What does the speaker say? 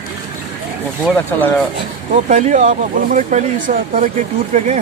वो बहुत अच्छा लगा। तो पहले आप गुलमर्ग पहले इस तरह के टूर पे गए?